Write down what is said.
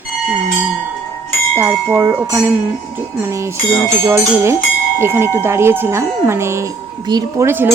তারপর ওখানে মানে শিবের মাথায় জল ঢেলে এখানে একটু দাঁড়িয়েছিলাম, মানে ভিড় পড়েছিল।